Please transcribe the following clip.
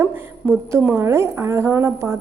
முத்து மாலை, அழகான.